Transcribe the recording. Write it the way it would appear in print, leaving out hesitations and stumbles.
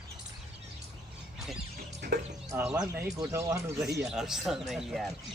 હવા નહીં ગોઠવવાનું છે યાર. નહીં યાર.